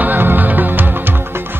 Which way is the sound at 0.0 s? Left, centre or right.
Right.